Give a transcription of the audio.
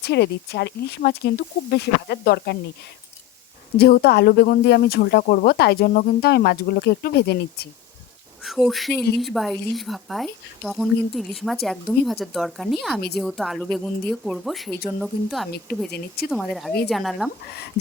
ছেড়ে দিচ্ছি। আর ইলিশ মাছ কিন্তু খুব বেশি ভাজার দরকার নেই, যেহেতু আলু বেগুন দিয়ে আমি ঝোলটা করব তাই জন্য কিন্তু আমি মাছগুলোকে একটু ভেজে নিচ্ছি। সর্ষে ইলিশ বা ইলিশ ভাপায় তখন কিন্তু ইলিশ মাছ একদমই ভাজার দরকার নেই। আমি যেহেতু আলু বেগুন দিয়ে করব সেই জন্য কিন্তু আমি একটু ভেজে নিচ্ছি, তোমাদের আগেই জানালাম।